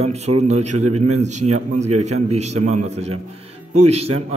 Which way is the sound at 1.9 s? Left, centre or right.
Right.